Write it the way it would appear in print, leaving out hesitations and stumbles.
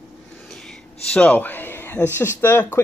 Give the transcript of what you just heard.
So, it's just a quick